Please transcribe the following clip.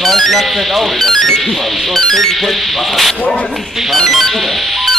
War ich Schlagzeit auf.